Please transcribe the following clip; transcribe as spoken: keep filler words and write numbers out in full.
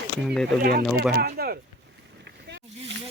તો બેન ઊભા.